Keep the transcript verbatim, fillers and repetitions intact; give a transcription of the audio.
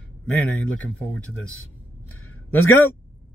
Man, I ain't looking forward to this. Let's go.